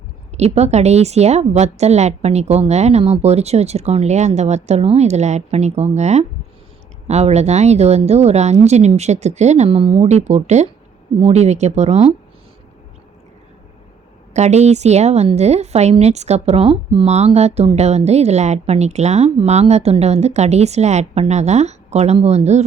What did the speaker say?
இப்போ கடைசியாக வத்தல் ஆட் பண்ணிக்கோங்க. நம்ம பொரித்து வச்சுருக்கோம் இல்லையா, அந்த வத்தலும் இதில் ஆட் பண்ணிக்கோங்க. அவ்வளோதான். இது வந்து ஒரு 5 நிமிஷத்துக்கு நம்ம மூடி போட்டு மூடி வைக்க போகிறோம். கடைசியாக வந்து 5 மினிட்ஸ்க்கு அப்புறம் மாங்காய் துண்டை வந்து இதில் ஆட் பண்ணிக்கலாம். மாங்காய் துண்டை வந்து கடைசியில் ஆட் பண்ணால் தான் குழம்பு வந்து